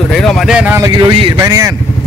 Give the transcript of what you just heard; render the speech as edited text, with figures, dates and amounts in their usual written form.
Tengok Mak Den hang lagi logik lepas ni kan.